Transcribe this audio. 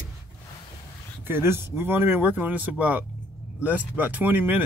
Okay, we've only been working on this about 20 minutes.